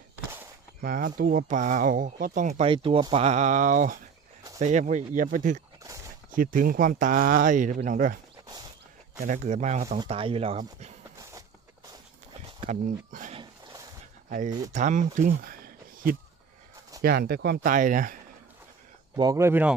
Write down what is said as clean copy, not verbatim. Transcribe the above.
มาตัวเปล่าก็ต้องไปตัวเปล่า แต่อย่าไปคิดถึงความตายเด้อพี่น้องเด้อ แต่ถ้าเกิดมาก็ต้องตายอยู่แล้วครับ คันไอ้ถามถึงคิดย้านแต่ความตายนะ บอกเลยพี่น้อง